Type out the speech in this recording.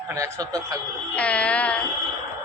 এখানে এক সপ্তাহ থাকবো। হ্যাঁ।